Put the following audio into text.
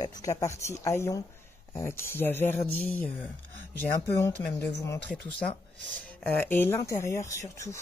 Toute la partie haillon qui a verdi, j'ai un peu honte même de vous montrer tout ça. Et l'intérieur surtout.